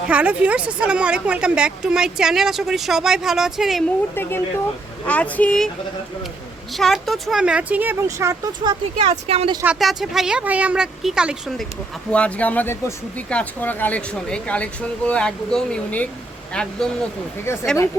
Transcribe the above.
Hello viewers, আসসালামু আলাইকুম, welcome back to my channel. আশা করি সবাই ভালো আছেন। এই মুহূর্তে কিন্তু আছি সার্থ ছোঁয়া ম্যাচিংয়ে এবং সার্থ ছোঁয়া থেকে আজকে আমাদের সাথে আছে ভাইয়া। ভাইয়া, আমরা কি কালেকশন দেখব? আপু, আজকে আমরা দেখবো সুতি কাজ করা কালেকশন। এই কালেকশনগুলো একদম ইউনিক, একদম নতুন, ঠিক আছে? এবং